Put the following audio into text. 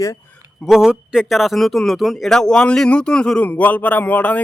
বহুত ট্রেক্টর আছে নতুন নতুন। এটা অনলি নতুন শোরুম গোয়ালপাড়া মডার্ন।